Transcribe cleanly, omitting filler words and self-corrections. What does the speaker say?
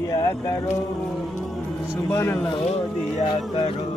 दिया करो। सुभान अल्लाह। दिया करो।